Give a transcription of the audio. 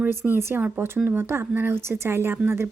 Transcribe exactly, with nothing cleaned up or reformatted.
মরিচ নিয়েছি আমার পছন্দ মতো। আপনারা হচ্ছে চাইলে আপনাদের।